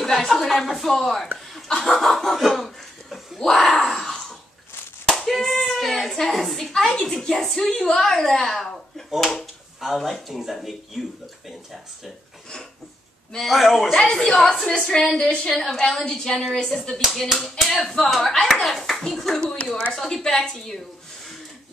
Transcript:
Bachelor number 4. Wow. This is fantastic. I get to guess who you are now. Well, I like things that make you look fantastic. Man, that is the awesomest rendition of Ellen DeGeneres is the beginning ever. I haven't got a fucking clue who you are, so I'll get back to you.